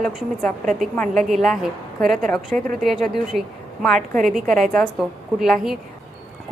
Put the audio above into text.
लक्ष्मीचा प्रतीक मानलं गेलं आहे. खरं तर अक्षय तृतीयाच्या दिवशी माठ खरेदी करायचा असतो. कुठलाही.